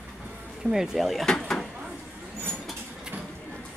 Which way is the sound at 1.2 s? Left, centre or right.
Centre.